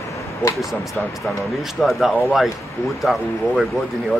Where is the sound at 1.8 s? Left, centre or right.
Centre.